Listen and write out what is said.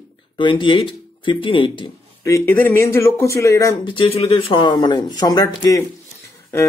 28, 1580। তো এদের মেন যে লক্ষ্য ছিল, এরা চেয়েছিল যে মানে সম্রাটকে